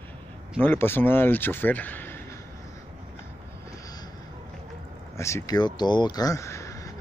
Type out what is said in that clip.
No le pasó nada al chofer. Así quedó todo acá.